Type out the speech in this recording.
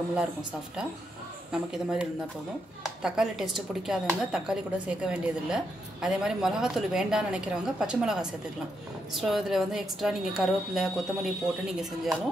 இருக்கும் சாஃப்டாக. நமக்கு இது மாதிரி இருந்தால் போதும். தக்காளி டேஸ்ட்டு பிடிக்காதவங்க தக்காளி கூட சேர்க்க வேண்டியதில்லை. அதே மாதிரி மிளகாத்தூள் வேண்டாம்னு நினைக்கிறவங்க பச்சை மிளகா சேர்த்துக்கலாம். ஸோ இதில் வந்து எக்ஸ்ட்ரா நீங்கள் கருவேப்பிலை கொத்தமல்லி போட்டு நீங்கள் செஞ்சாலும்.